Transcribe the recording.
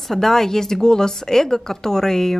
Да, есть голос эго, который